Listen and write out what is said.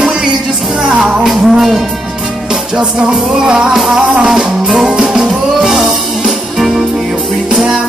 Way just now, just a every time.